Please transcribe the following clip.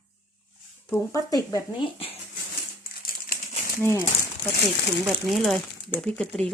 ถุงพลาสติกแบบนี้ นี่พลาสติกถุงแบบนี้เลย เดี๋ยวพี่กตรี